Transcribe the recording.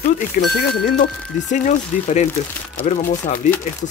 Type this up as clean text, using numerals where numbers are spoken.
Y que nos sigan saliendo diseños diferentes. A ver, vamos a abrir estos.